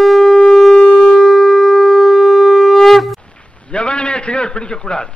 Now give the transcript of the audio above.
எவனுமே சிகரெட் பிடிக்க கூடாது.